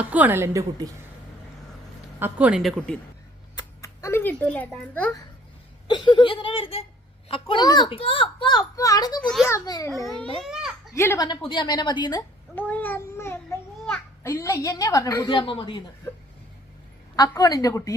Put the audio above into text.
അക്കുവാണല്ലോ എന്റെ കുട്ടി, അക്കുവാണ് എന്റെ കുട്ടി. അത് കിട്ടൂല കേട്ടോ. നീ എന്തിനാ വരുന്നേ? അക്കുവാണ് എന്റെ കുട്ടി. അടക്ക പുതിയ അമ്മയല്ലേ വേണ്ടേ? ഈയല്ലേ പറഞ്ഞ പുതിയ അമ്മേനെ മതിയെന്ന്? ഇല്ല, ഈ എന്നെ പറഞ്ഞ പുതിയ അമ്മ മതിയെന്ന്. അക്കുവാണ് എന്റെ കുട്ടി.